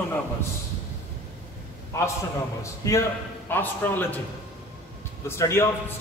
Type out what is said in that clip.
Astronomers. Here, astrology, the study of